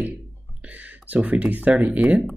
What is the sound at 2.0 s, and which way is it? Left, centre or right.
Speech, centre.